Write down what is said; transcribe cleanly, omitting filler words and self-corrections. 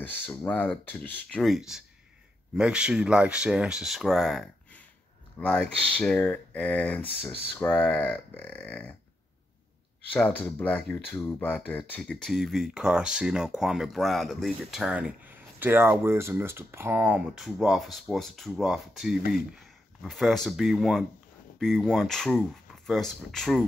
Surrounded to the streets. Make sure you like, share, and subscribe. Like, share, and subscribe, man. Shout out to the Black YouTube out there, Ticket TV, Carcino, Kwame Brown, the League Attorney, J.R. Williams, and Mr. Palmer, Too Raw for Sports and Too Raw for TV, Professor B1 Truth, Professor for Truth.